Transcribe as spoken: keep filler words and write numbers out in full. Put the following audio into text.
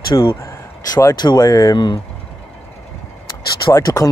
To try to um, try to.